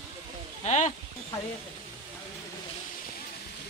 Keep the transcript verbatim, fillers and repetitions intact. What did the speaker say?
হ্যাঁ।